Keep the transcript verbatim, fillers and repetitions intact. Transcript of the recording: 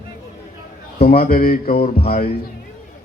তোমাদের এই কৌর ভাই।